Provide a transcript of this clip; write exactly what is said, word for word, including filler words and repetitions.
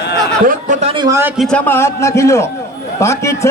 પોત પોતાની વાળા ખીચામાં હાથ નાખી લો, પાકીટ છે.